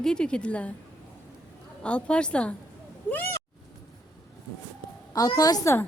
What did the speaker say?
Gidiyor kediler. Alparslan. Ne? Alparslan.